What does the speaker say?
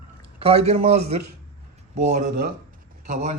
Kaydırmazdır bu arada. Tabanca.